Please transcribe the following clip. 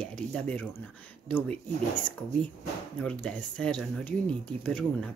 Ieri da Verona, dove i vescovi nord-est erano riuniti per una